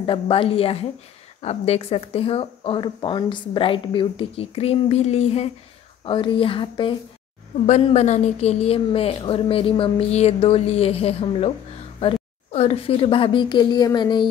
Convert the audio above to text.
डब्बा लिया है, आप देख सकते हो। और Pond's bright beauty की क्रीम भी ली है। और यहाँ पे बन बनाने के लिए मैं और मेरी मम्मी ये दो लिए हैं हम लोग। और फिर भाभी के लिए मैंने।